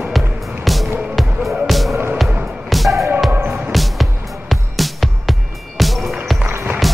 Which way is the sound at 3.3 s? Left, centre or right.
Right.